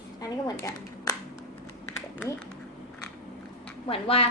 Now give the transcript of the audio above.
อันนี้ก็เหมือนกัน แบบนี้ เหมือนวาง